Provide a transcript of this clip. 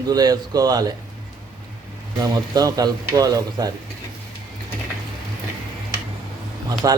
ఇందులో వేసుకోవాలి. ఇలా మొత్తం కలుపుకోవాలి ఒకసారి. మసాలా.